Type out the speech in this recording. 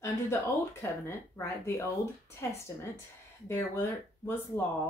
Under the Old Covenant, right, the Old Testament, there was law.